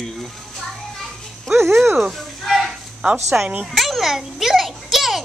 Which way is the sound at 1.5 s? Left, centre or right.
Right.